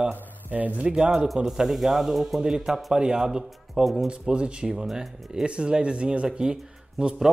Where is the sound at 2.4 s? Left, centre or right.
Right.